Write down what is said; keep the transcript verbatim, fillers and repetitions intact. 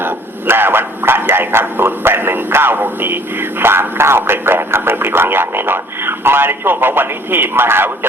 หน้าวัดพระใหญ่ครับ ศูนย์ แปด หนึ่ง เก้า หก สี่ สาม เก้า แปด แปด ครับไม่ผิดหวังอย่างแน่นอน มาในช่วงของวันนี้ที่มหาวิทยา